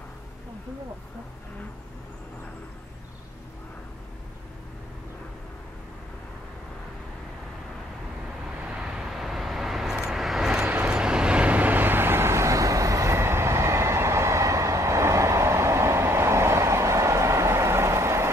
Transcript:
I don't know what's that.